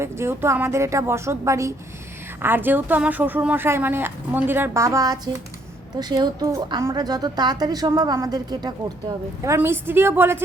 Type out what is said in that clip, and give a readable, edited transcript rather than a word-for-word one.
যেহেতু আমাদের এটা বসত বাড়ি, আর যেহেতু আমার শ্বশুরমশাই মানে মন্দিরার বাবা আছে, তো সেহেতু আমরা যত তাড়াতাড়ি সম্ভব আমাদেরকে এটা করতে হবে। এবার মিস্ত্রিও বলেছে।